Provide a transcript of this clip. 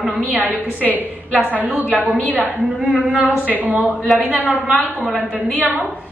Economía, yo qué sé, la salud, la comida, no lo sé, como la vida normal, como la entendíamos.